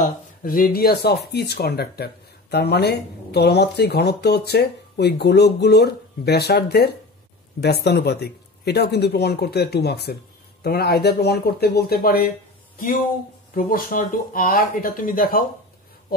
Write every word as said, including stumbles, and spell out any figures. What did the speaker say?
Radius of each conductor. তার মানে তলমাত্রিক ঘনত্ব হচ্ছে ওই গোলকগুলোর ব্যাসার্ধের ব্যস্তানুপাতিক। এটাও কিন্তু প্রমাণ করতে টু মার্কসের। তার মানে আইদার প্রমাণ করতে বলতে পারে Q proportional to আর, এটা তুমি দেখাও।